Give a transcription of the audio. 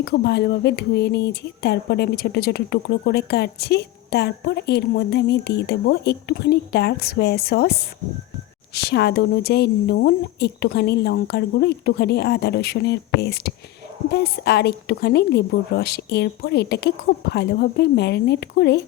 খুব ভালোভাবে ধুয়ে নিয়েছি। তারপরে আমি ছোটো ছোটো টুকরো করে কাটছি। তারপর এর মধ্যে আমি দিয়ে দেবো একটুখানি dark soya sauce, স্বাদ অনুযায়ী নুন, একটুখানি লঙ্কার গুঁড়ো, একটুখানি আদা রসুনের পেস্ট, ব্যাস, আর একটুখানি লেবুর রস। এরপর এটাকে খুব ভালোভাবে ম্যারিনেট করে।